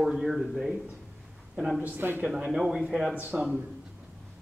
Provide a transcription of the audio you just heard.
Year to date. And I'm just thinking, I know we've had some